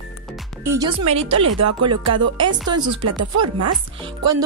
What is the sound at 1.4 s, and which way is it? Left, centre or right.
Speech, right.